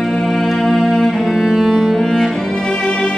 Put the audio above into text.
(no speech)